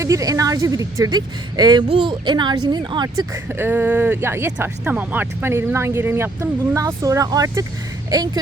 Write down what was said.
Bir enerji biriktirdik. Bu enerjinin artık ya yeter, tamam artık ben elimden geleni yaptım. Bundan sonra artık en kötü